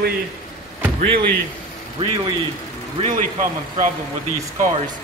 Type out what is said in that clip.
Really, really, really, really common problem with these cars.